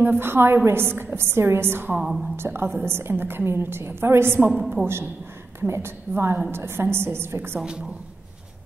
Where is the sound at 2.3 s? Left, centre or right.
Right.